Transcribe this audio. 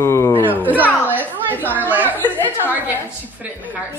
It's on our list. It's on our list. It's Target and she put it in the cart.